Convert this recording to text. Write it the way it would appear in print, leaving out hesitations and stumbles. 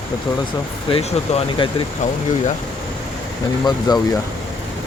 तर थोडंसं फ्रेश होतो आणि काहीतरी खाऊन घेऊया आणि मग जाऊया.